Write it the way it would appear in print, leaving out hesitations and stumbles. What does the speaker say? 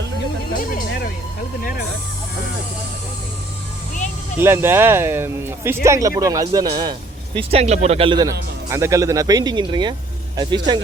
இல்லை, இந்த ஃபிஷ் டேங்க்ல போடுவாங்க, அதுதானே? ஃபிஷ் டேங்க்ல போடுற கல் தானே? அந்த கல் தானே பெயிண்டிங்ன்றீங்க? அது ஃபிஷ் டேங்க்.